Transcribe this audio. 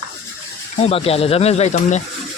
હું બાકી હાલે ધર્મેશભાઈ તમને?